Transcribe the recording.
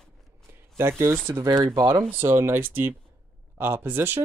That goes to the very bottom, so a nice deep position.